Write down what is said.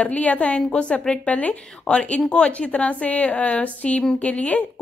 कर लिया था इनको सेपरेट पहले, और इनको अच्छी तरह से स्टीम के लिए।